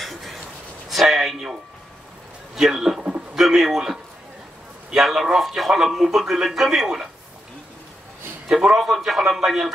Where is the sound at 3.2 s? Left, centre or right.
Centre.